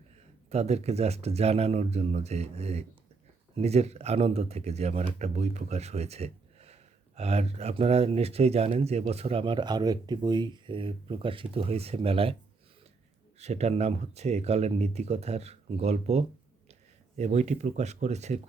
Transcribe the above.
তাদেরকে জাস্ট জানানোর জন্য যে নিজের আনন্দ থেকে যে আমার একটা বই প্রকাশ হয়েছে। আর আপনারা নিশ্চয়ই জানেন যে এবছর আমার আরও একটি বই প্রকাশিত হয়েছে মেলায়, সেটার নাম হচ্ছে একালের নীতিকথার গল্প। এ বইটি প্রকাশ করেছে।